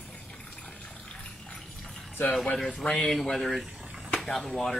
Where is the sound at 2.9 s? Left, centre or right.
Centre.